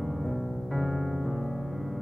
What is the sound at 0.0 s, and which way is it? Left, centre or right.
Music, centre.